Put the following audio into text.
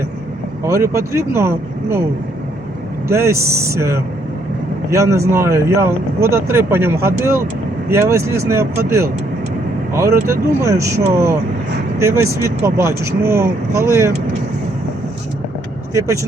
Говорю, потрібно, ну, десь, я не знаю, я года 3 по ньому ходив, я весь ліс не обходив. А говорю, ти думаєш, що ти весь світ побачиш? Ну, коли ти починаєш.